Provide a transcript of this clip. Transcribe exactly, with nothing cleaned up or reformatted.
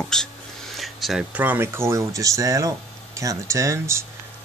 So primary coil just there, look, count the turns.